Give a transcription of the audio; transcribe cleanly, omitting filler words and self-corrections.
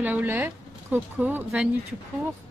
Au lait, coco, vanille tout court.